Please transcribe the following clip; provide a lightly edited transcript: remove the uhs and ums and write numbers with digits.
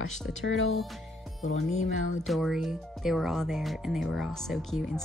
The turtle, Little Nemo, Dory, they were all there and they were all so cute and